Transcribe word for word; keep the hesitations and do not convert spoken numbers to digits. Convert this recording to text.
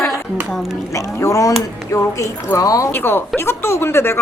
감사합니다. 네, 요런 요렇게 있고요. 이거 이것도 근데 내가.